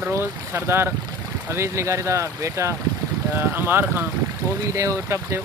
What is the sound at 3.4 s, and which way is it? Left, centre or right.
Speech, right.